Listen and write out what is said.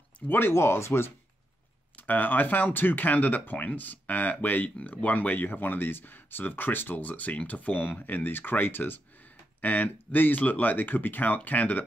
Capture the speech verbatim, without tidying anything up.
What it was was uh, I found two candidate points, uh, where one where you have one of these sort of crystals that seem to form in these craters, and these look like they could be candidate.